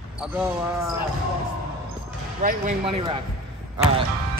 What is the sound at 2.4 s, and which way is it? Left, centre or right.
Speech, right.